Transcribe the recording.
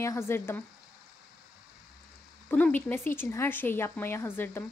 Hazırdım. Bunun bitmesi için her şeyi yapmaya hazırdım.